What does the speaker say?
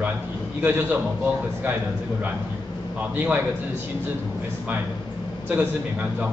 软体，一个就是我们 VolkSky 的这个软体，好，另外一个是心智图 XMind，这个是免安装。